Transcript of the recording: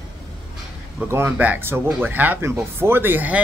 But going back, so what would happen before they had